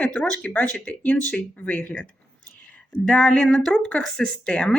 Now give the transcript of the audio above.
Трошки, бачите, інший вигляд. Далі на трубках системи.